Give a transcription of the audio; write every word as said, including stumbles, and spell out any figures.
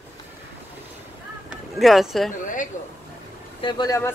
Grazie. Prego. Se vogliamo.